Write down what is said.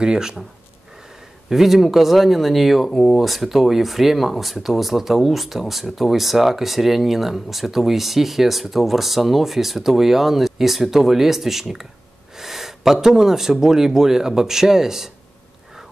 Грешного. Видим указание на нее у святого Ефрема, у святого Златоуста, у святого Исаака Сирианина, у святого Исихия, святого Варсонофия, святого Иоанна и святого Лествичника. Потом она, все более и более обобщаясь,